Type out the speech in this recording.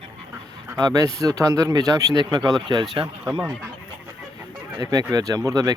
Ha, ben sizi utandırmayacağım. Şimdi ekmek alıp geleceğim. Tamam mı? Ekmek vereceğim. Burada.